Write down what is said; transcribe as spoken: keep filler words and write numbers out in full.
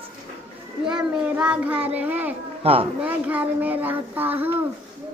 ये मेरा घर है। हाँ। मैं घर में रहता हूँ।